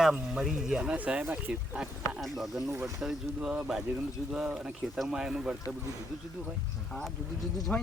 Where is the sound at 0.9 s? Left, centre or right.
Centre.